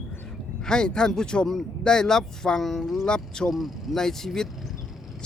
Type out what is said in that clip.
ให้ท่านผู้ชมได้รับฟังรับชมในชีวิต